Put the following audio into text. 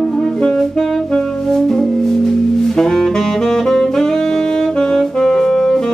(no speech)